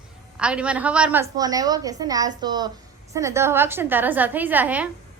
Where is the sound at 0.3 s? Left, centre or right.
Centre.